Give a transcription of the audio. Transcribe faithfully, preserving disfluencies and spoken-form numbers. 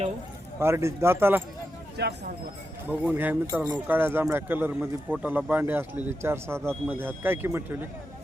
पारडी दाताला? चार सहा. बघून घ्या मित्रांनो, काळ्या जांभळ्या कलरमध्ये पोटाला बांडे असलेले, चार सहा दातमध्ये आहेत. काय किंमत ठेवली?